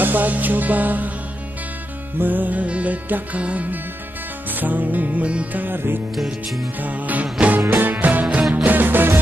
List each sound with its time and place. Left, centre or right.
0.0 s music: right
2.1 s music: right
6.1 s music: centre
6.8 s music: right